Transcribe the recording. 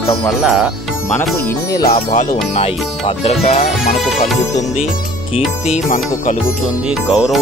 వల్ల మనకు ఇన్ని లాభాలు ఉన్నాయి. భద్రత మనకు కలుగుతుంది, కీర్తి మనకు కలుగుతుంది, గౌరవం.